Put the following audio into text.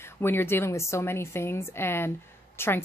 When you're dealing with so many things and trying